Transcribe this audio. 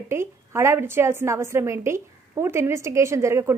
హడావిడి చేయాల్సిన అవసరం ఏంటి? పూర్తి ఇన్వెస్టిగేషన్ జరగకుండా.